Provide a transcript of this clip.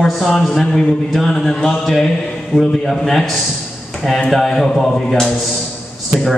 More songs, and then we will be done, and then Loveday will be up next. And I hope all of you guys stick around.